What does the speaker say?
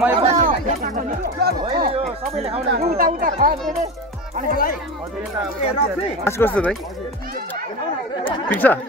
मासु कस्तो दाइ? ठिक छ?